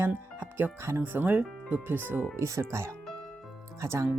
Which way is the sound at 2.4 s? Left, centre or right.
Right.